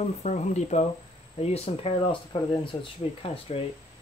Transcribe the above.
From Home Depot. I used some parallels to put it in, so it should be kind of straight.